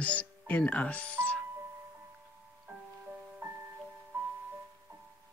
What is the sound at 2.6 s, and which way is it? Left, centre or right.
Music, centre.